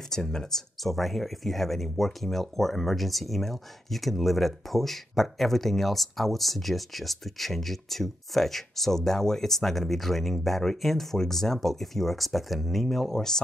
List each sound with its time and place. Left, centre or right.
0.1 s speech: centre